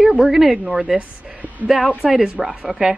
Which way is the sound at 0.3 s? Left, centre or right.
Centre.